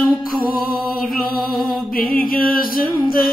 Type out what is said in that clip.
Kuru, bir gözümde.